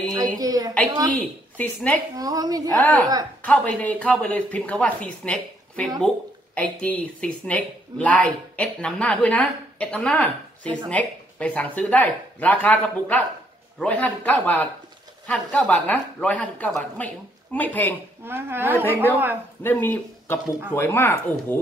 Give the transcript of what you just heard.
IG IG C Snake อ๋อเขามีที่ IG ด้วย เข้าไปเลยพิมพ์คำว่า C Snake Facebook IG C Snake Line S นำหน้าด้วยนะ S นำหน้า C Snake ไปสั่งซื้อได้ ราคากระปุกละ159 บาท 59 บาทนะ159 บาทไม่แพง ไม่แพงเดียวได้มีกระปุกสวยมาก โอ้โห